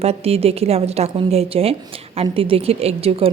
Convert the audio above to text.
ती देखील यामध्ये टाकून घ्यायची आहे आणि ती देखील एकजीव करून.